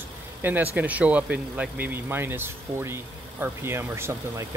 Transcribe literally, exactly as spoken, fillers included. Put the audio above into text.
And that's gonna show up in like maybe minus forty R P M or something like that.